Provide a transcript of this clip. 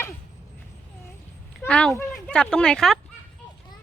เอาจับตรงไหนครับ